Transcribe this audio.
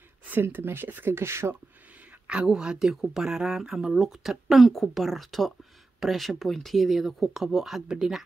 Sinta meesha iska gasho. Caguhu hadday ku bararaan ama lugta dhan ku bararto, pressure pointiyadeeda ku qabo hadba dhinac.